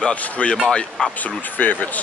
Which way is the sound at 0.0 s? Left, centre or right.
Left.